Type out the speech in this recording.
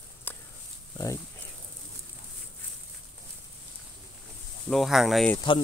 Đấy. Lô hàng này thân.